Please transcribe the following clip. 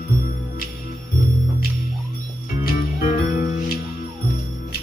(no speech)